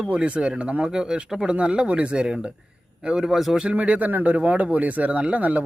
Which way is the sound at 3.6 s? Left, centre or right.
Right.